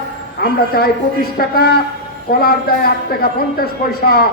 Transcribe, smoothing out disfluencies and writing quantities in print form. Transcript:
আমরা চাই 25 টাকা, কলার দেয় 8 টাকা 50 পয়সা।